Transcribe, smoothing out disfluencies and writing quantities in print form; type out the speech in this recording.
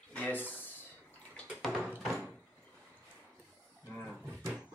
Yes.